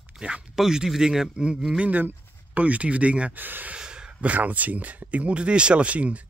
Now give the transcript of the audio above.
Ja, positieve dingen, minder positieve dingen. We gaan het zien. Ik moet het eerst zelf zien.